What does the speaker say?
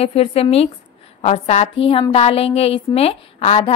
फिर से मिक्स। और साथ ही हम डालेंगे इसमें आधा